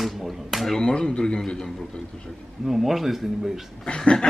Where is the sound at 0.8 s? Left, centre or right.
Centre.